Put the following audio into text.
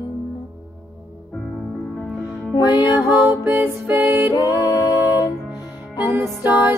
When your hope is fading and the stars